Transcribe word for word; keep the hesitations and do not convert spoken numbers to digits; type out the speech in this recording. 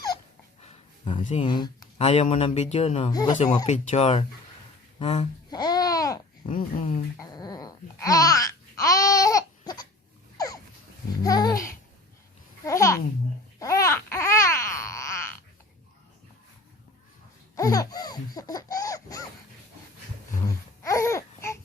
Ah, sige. Ayaw mo ng video, no? Gusto mo picture. Ha? Mm-mm. Mm. Mm. Mm.